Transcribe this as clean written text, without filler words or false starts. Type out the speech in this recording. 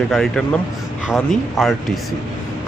গাড়িটার নাম হানি আরটিসি।